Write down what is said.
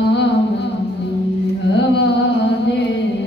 دامن دی ہوا دے۔